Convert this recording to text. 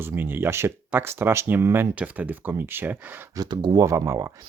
Ja się tak strasznie męczę wtedy w komiksie, że to głowa mała.